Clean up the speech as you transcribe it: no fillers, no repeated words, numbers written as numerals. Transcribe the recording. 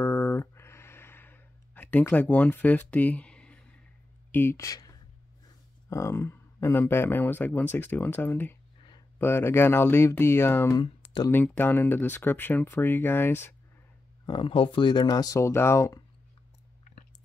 I think like 150 each. And then Batman was like 160, 170. But again, I'll leave the link down in the description for you guys. Hopefully they're not sold out.